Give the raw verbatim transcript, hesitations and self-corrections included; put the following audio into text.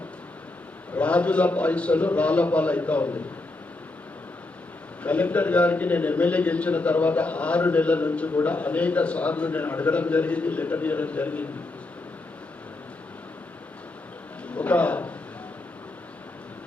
రాజుల పైసలు రాళ్ళ పాలు అవుతా ఉంది. కలెక్టర్ గారికి నేను ఎమ్మెల్యే గెలిచిన తర్వాత ఆరు నెలల నుంచి కూడా అనేక సార్లు నేను అడగడం జరిగింది, లెటర్ ఇవ్వడం జరిగింది. ఒక.